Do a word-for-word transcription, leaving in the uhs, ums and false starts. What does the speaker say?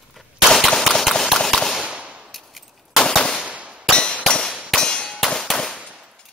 (no speech)